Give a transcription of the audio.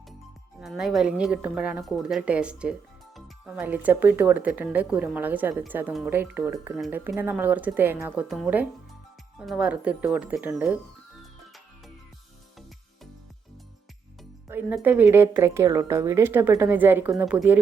നന്നായി വലിഞ്ഞ് കിട്ടുമ്പോഴാണ് കൂടുതൽ ടേസ്റ്റ്. അപ്പോൾ മല്ലിച്ചപ്പ് ഇട്ട് കൊടുത്തിട്ടുണ്ട്. കുരുമുളക് ചതച്ചതും കൂടെ ഇട്ട് കൊടുക്കുന്നുണ്ട്. പിന്നെ നമ്മൾ കുറച്ച് തേങ്ങാക്കൊത്തും കൂടെ ഒന്ന് വറുത്തിട്ട് കൊടുത്തിട്ടുണ്ട്. അപ്പോൾ ഇന്നത്തെ വീഡിയോ ഇത്രയൊക്കെ ഉള്ളൂ കേട്ടോ. വീഡിയോ ഇഷ്ടപ്പെട്ടെന്ന് വിചാരിക്കുന്നു. പുതിയൊരു